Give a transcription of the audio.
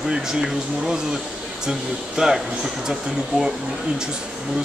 Ви як же їх розморозили, це не так, наприклад, взяти любу іншу.